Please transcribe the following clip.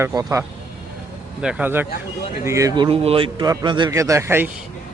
কথা। দেখা যাক, এদিকে গরুগুলো একটু আপনাদেরকে দেখাই।